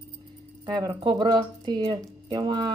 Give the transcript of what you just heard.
काय बरं खोबरं, तीळ किंवा.